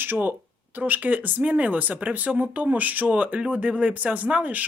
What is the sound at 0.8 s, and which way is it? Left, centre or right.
Speech, right.